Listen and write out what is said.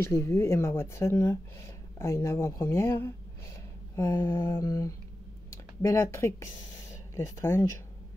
Je l'ai vu, Emma Watson à une avant-première. Bellatrix Lestrange.